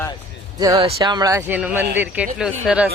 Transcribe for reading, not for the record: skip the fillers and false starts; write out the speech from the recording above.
જો શામળાજીનું મંદિર કેટલું સરસ.